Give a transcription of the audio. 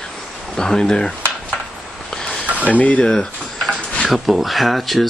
behind there. I made a couple hatches.